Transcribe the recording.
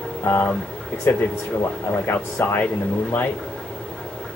Except if it's like outside in the moonlight.